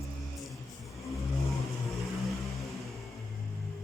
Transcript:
(no speech)